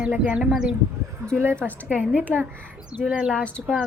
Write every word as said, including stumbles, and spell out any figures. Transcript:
నెలకి అంటే మాది జూలై ఫస్ట్కి అయింది. ఇట్లా జూలై లాస్ట్కు.